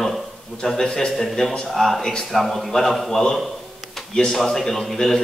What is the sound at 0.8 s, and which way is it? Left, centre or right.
A man's voice, centre.